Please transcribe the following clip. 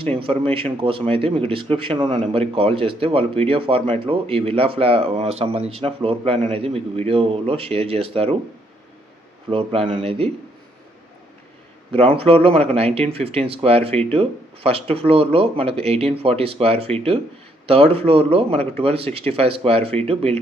Information కోసం అయితే మీకు డిస్క్రిప్షన్లో ఉన్న నెంబర్కి కాల్ చేస్తే వాళ్ళు పీడిఎఫ్ ఫార్మాట్లో ఈ విల్లా సంబంధించిన ఫ్లోర్ ప్లాన్ అనేది మీకు వీడియోలో షేర్ చేస్తారు. ఫ్లోర్ ప్లాన్ అనేది గ్రౌండ్ ఫ్లోర్లో మనకు 1915 square feet, first ఫ్లోర్లో మనకు 1840 square feet, third ఫ్లోర్లో మనకు 1265 square feet. Built.